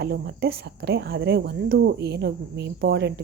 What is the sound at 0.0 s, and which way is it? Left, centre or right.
Speech, right.